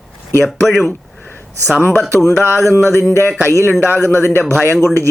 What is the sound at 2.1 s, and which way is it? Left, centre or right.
Speech, left.